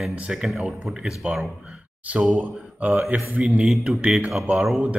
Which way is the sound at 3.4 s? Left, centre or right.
Centre.